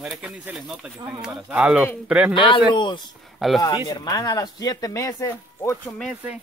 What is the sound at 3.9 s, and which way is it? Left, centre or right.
Speech, left.